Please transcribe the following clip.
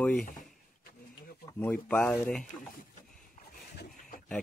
Muy, muy padre.